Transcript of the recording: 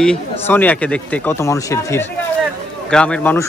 সোনিয়াকে দেখতে কত মানুষের ভিড়, গ্রামের মানুষ।